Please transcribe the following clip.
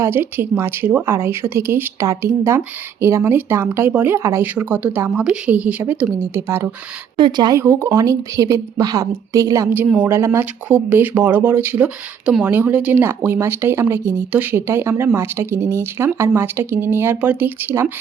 যায়, ঠিক মাছেরও 250 থেকেই স্টার্টিং দাম। এরা মানে দামটাই বলে 250-র কত দাম হবে সেই হিসাবে তুমি নিতে পারো। তো যাই হোক, অনেক ভেবে দেখলাম যে মৌরালা মাছ খুব বেশ বড় বড় ছিল, তো মনে হলো যে না, ওই মাছটাই আমরা কিনি। তো সেটাই আমরা মাছটা কিনে নিয়েছিলাম। আর মাছটা কিনে নেওয়ার পর দেখছিলাম।